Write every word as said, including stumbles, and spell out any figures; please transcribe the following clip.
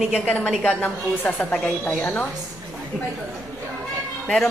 Binigyan ka naman ni God ng pusa sa Tagaytay. Ano? Meron.